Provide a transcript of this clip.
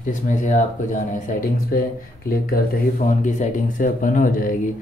जिसमें से आपको जाना है सेटिंग्स पे। क्लिक करते ही फ़ोन की सेटिंग्स से ओपन हो जाएगी।